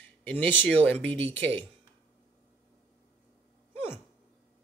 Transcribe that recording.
Initio and BDK.